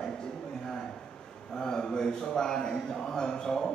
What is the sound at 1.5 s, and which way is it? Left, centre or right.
A man's voice, left.